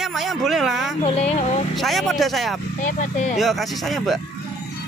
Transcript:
Ayam, ayam boleh lah. Boleh, oke. Saya pada sayap. Saya pada. Yo, kasih saya, Mbak.